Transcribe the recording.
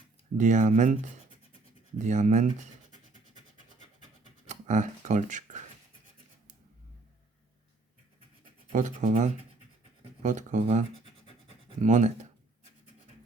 Diament, diament. A, kolczyk. Podkowa, podkowa, moneta.